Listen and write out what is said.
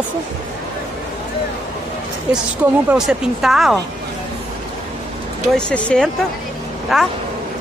Esses comuns pra você pintar, ó. 2,60, tá?